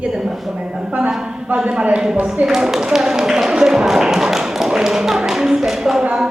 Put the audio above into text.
Jeden pan komendant, pana Waldemara Jakubowskiego, Straż Miejska Pana inspektora.